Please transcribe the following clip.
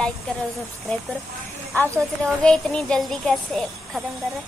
Like करो, subscribe करो। आप सोच रहे होगे इतनी जल्दी कैसे ख़त्म कर रहे।